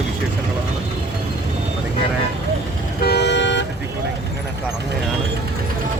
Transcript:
വിശേഷങ്ങളാണ്. അതിങ്ങനെ സിറ്റി കൂടെ ഇങ്ങനെ കറങ്ങുകയാണ്.